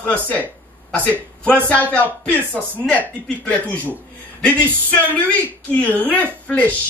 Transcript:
Fransè. Paske fransè a fè anpil sans nèt, li pi klè toujou. Li di, celui qui réfléchit.